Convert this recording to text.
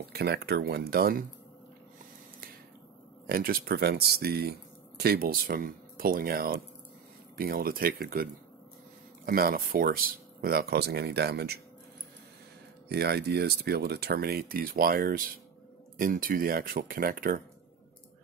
Connector when done, and just prevents the cables from pulling out, being able to take a good amount of force without causing any damage. The idea is to be able to terminate these wires into the actual connector.